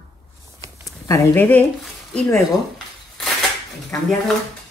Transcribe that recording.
Para el bebé y luego el cambiador.